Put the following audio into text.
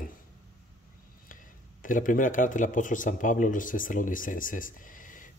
De la primera carta del apóstol San Pablo a los tesalonicenses.